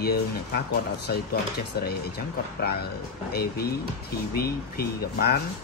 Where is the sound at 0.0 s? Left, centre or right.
Left.